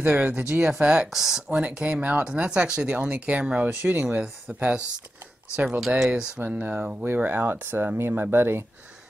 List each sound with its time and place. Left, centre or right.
0.0 s speech: right
1.1 s speech: centre
1.5 s speech: centre
5.8 s speech: centre
6.4 s speech: right
7.2 s speech: right